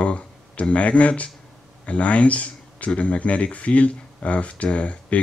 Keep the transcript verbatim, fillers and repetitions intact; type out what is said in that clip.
The magnet aligns to the magnetic field of the big.